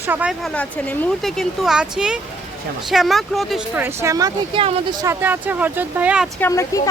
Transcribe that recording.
সবাই ভালো আছেন। এই মুহূর্তে কিন্তু আছি শ্যামা ক্লথ স্টোরে। শ্যামা থেকে আমাদের সাথে আছে হযরত ভাইয়া। আজকে আমরা কি